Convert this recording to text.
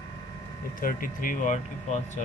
ये 33 वाट की फास्ट।